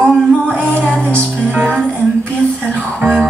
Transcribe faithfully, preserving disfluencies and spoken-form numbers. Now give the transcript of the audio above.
Como era de esperar, empieza el juego.